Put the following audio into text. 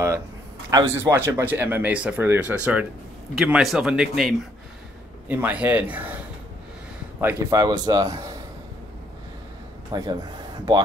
I was just watching a bunch of MMA stuff earlier, so I started giving myself a nickname in my head. Like if I was like a boxer.